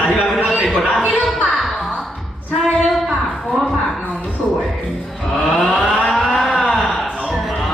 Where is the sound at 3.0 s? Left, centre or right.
Centre.